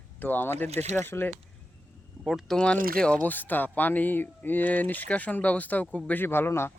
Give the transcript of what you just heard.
তো আমাদের দেশের আসলে বর্তমান যে অবস্থা, পানি নিষ্কাশন ব্যবস্থাও খুব বেশি ভালো না।